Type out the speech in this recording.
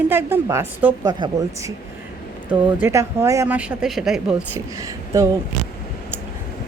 কিন্তু একদম বাস্তব কথা বলছি, তো যেটা হয় আমার সাথে সেটাই বলছি। তো।